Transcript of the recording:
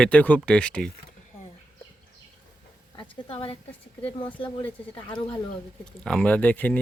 খেতে খুব টেস্টি। হ্যাঁ, আজকে তো আবার একটা সিক্রেট মশলা পড়েছে, সেটা আরও ভালো হবে খেতে। আমরা দেখে।